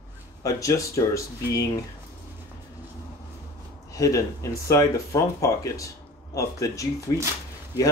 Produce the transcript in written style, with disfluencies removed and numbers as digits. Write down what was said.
Adjusters being hidden inside the front pocket of the G3. You